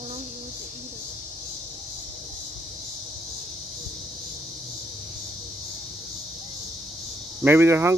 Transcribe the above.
No, he wants to eat it. Maybe they're hungry.